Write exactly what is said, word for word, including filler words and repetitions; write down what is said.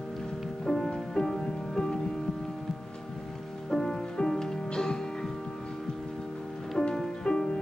(no speech)